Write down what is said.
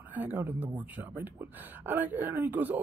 Hang out in the workshop. And he goes, oh,